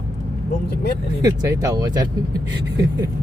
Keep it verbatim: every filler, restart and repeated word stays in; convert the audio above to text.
ลงจักเม็ดอันนี้ ใช้เต่าอาจารย์.